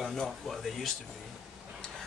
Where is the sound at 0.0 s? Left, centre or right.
Centre.